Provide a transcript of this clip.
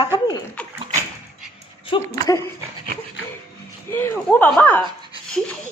খাবি? ও বাবা।